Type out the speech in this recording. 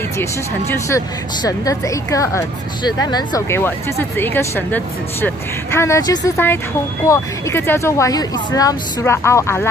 解释成就是神的这一个指示，在门手给我就是指一个神的指示。它呢就是在透过一个叫做 Wahyu Islam Surah Al-Alaq。